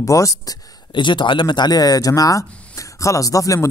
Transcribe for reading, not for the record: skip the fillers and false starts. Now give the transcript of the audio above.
Post، اجيت وعلمت عليها يا جماعة، خلاص ضاف لي.